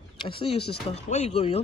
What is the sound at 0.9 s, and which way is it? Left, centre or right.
Speech, centre.